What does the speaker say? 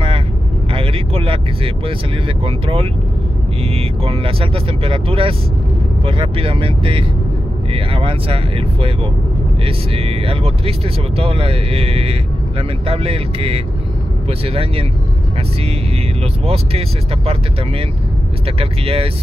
Agrícola que se puede salir de control y con las altas temperaturas pues rápidamente avanza el fuego. Es algo triste, sobre todo lamentable el que pues se dañen así los bosques. Esta parte también destacar que ya es